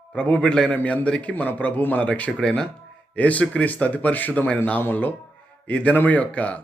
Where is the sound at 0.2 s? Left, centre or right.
Centre.